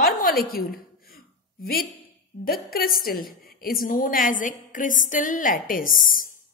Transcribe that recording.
Or molecule with the crystal is known as a crystal lattice.